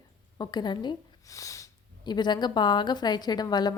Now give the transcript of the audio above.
ఓకేనండి. ఈ విధంగా బాగా ఫ్రై చేయడం వల్ల.